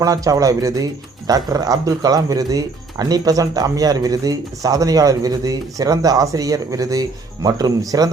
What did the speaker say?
சாவ்லா விருது, டாக்டர் அப்துல் கலாம் விருது, அன்னி பெசன்ட் அம்மையார் விருது, சாதனையாளர் விருது, சிறந்த ஆசிரியர் விருது மற்றும் சிறந்த